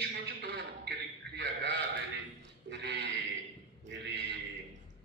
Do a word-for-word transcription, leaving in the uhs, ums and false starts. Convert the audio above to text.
De dono, porque ele cria gado, ele, ele, ele.